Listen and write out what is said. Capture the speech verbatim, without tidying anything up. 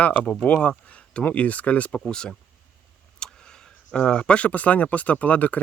Або Бога, тому і скеля спокуси. Е, Перше послання апостола Павла до.